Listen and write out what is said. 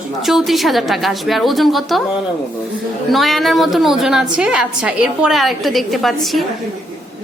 34,000 টাকা আসবে। আর ওজন কত? 9 আনার মতন ওজন আছে। আচ্ছা, এরপরে আরেকটা দেখতে পাচ্ছি।